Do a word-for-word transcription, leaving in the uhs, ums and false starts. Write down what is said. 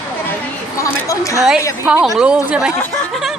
มองไปต้น เฮ้ย พ่อของลูกใช่ไหม